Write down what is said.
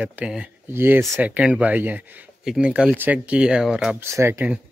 कहते हैं। ये सेकंड भाई हैं, एक ने कल चेक किया है और अब सेकंड।